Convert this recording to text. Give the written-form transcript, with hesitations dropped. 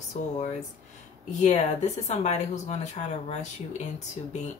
Swords. Yeah, this is somebody who's going to try to rush you into being